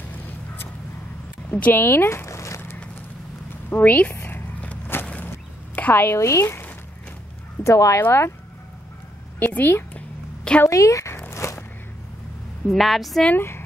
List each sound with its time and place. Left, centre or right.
1.5 s speech: left
1.8 s a sound: left
3.7 s speech: left
4.1 s zipper: left
4.9 s a sound: left
5.8 s a woman's voice: left
6.1 s speech: left
7.6 s speech: left
9.4 s a woman's voice: left
9.9 s a sound: centre
10.7 s speech: left
11.2 s a sound: left
12.6 s a woman's voice: centre